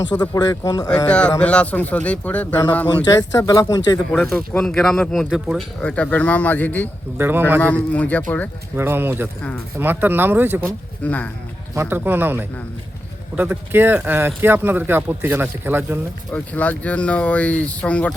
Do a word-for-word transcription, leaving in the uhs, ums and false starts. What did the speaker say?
সংসদে পড়ে কোন আহ, গ্রামে? ওইটা বেলা সংসদেই পড়ে। না, না, বেড়মা মৌজা। পঞ্চায়েতটা বেলা পঞ্চায়েতে পড়ে, তো কোন গ্রামের মধ্যে পড়ে? ওইটা বেড়মা মাঝিডি। বেড়মা বেড়মা মাঝি মৌজা পড়ে। বেড়মা মৌজাতে। হ্যাঁ। মাঠটার নাম রয়েছে কোনো? না। মাঠটার কোনো নাম নাই? না না। ওটাতে কে আহ, কে আপনাদেরকে আপত্তি জানাচ্ছে খেলার জন্য? ওই খেলার জন্য ওই সংগঠন।